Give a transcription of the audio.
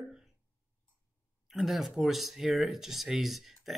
And then of course here it just says the